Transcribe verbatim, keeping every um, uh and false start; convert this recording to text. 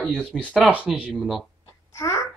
I jest mi strasznie zimno. Tak?